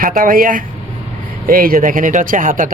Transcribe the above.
হাতা ভাইয়া, এই যে দেখেন, এটা হচ্ছে হাতাটা।